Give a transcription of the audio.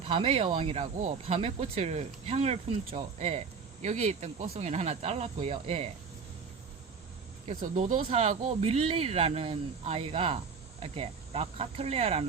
밤의 여왕이라고 밤의 꽃을 향을 품죠. 예. 여기에 있던 꽃송이는 하나 잘랐고요. 예. 그래서 노도사하고 밀리라는 아이가 이렇게 라카틀레아라는